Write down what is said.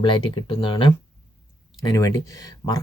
ആയിട്ട് കിട്ടുന്നതാണ്. അതിനുവേണ്ടി.